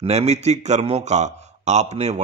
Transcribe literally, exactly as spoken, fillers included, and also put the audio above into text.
नैमित्तिक कर्मों का आपने।